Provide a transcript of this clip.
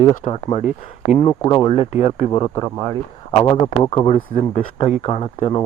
ಬೇಗ ಸ್ಟಾರ್ಟ್ ಮಾಡಿ, ಇನ್ನೂ ಕೂಡ ಒಳ್ಳೆ TRP ಬರೋ ಥರ ಮಾಡಿ. ಆವಾಗ ಪ್ರೊ ಕಬಡ್ಡಿ ಸೀಸನ್ ಬೆಸ್ಟಾಗಿ ಕಾಣುತ್ತೆ ಅನ್ನೋ.